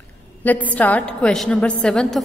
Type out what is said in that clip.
Let's start question number 7th of